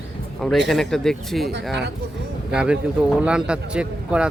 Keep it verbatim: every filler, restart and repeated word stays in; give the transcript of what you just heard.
আমরা এখানে একটা দেখছি আহ, গাভীর কিন্তু ওলানটা চেক করা।